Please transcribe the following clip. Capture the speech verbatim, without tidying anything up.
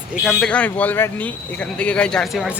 এখান থেকে আমি বল ব্যাট নিই, এখান থেকে গাইস জার্সি মার্সি।